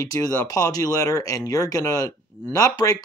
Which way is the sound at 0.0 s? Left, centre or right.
Left.